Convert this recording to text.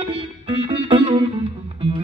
(no speech)